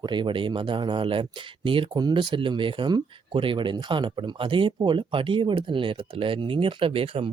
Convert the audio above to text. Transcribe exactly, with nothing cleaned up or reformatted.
குறைவடையும். அதனால் நீர் கொண்டு செல்லும் வேகம் குறைவடைந்து காணப்படும். அதே போல் படிய விடுதல் நேரத்தில் நீர்ற வேகம்.